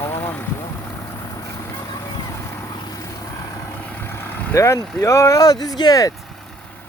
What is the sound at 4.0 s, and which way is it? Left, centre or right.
Vehicle, left.